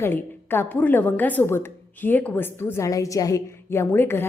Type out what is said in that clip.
कापूर लवंगासोबत ही एक वस्तू जाळायची आहे. यामुळे घरात.